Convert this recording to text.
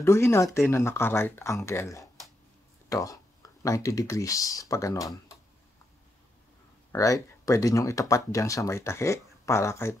Siguraduhin natin na naka-right angle. Ito, 90 degrees, pag ganon. Alright? Pwede nyong itapat dyan sa may tahi para kahit